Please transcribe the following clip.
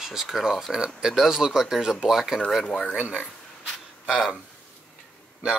Just cut off, and it does look like there's a black and a red wire in there. Now